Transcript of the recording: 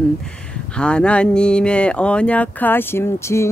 하나님의 언약하심.